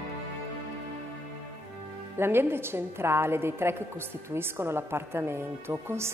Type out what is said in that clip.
L'ambiente centrale dei tre che costituiscono l'appartamento consente